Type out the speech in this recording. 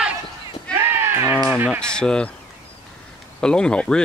And that's a long hop, really.